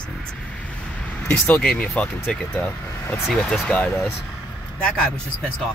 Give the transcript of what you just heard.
He still gave me a fucking ticket, though. Let's see what this guy does. That guy was just pissed off.